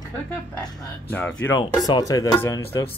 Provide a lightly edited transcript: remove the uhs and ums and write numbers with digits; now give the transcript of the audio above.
Cook up that much. No, if you don't saute those onions, they'll